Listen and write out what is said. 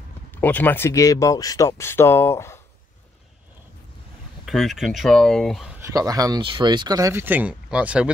Automatic gearbox, stop start, cruise control, it's got the hands free, it's got everything. Like I say, with